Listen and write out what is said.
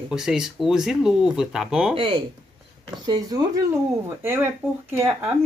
Vocês usem luva, tá bom? É, vocês usem luva. Eu é porque a